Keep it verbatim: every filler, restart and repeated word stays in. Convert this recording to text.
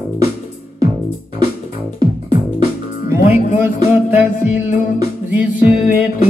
Moi kosto tasilu Jisu.